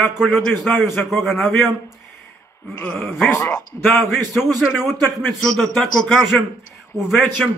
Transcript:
Ako ljudi znaju za koga navijam. Vi ste uzeli utakmicu, da tako kažem, u većem